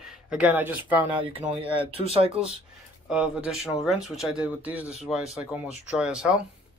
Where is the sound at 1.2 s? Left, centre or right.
Centre.